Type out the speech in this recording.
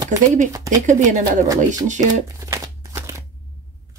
Because they could be in another relationship.